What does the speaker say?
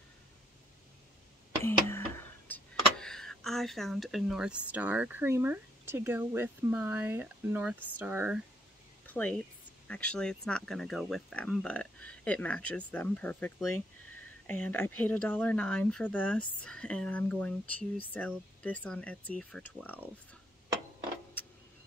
And I found a North Star creamer to go with my North Star plates. Actually, it's not going to go with them, but it matches them perfectly. And I paid $1.09 for this, and I'm going to sell this on Etsy for $12.